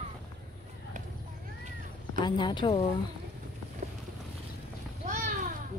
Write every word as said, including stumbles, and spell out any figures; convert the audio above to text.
À nhà thôi.